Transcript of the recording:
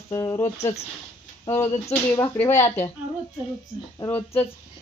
रोजच रोजच चुली भाकरी होय आत्या. रोजचं रोजचं. रोजच.